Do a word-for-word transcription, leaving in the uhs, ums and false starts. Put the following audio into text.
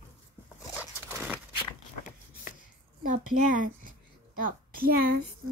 The plant. The plants.